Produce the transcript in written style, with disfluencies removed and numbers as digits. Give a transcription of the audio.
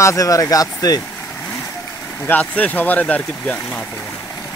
মাছ এবারে গাছে গাছে সবারে দাঁড়কিত মাছ এবারে।